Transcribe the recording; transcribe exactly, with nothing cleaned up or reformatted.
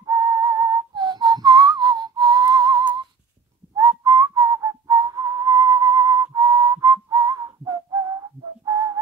(no speech)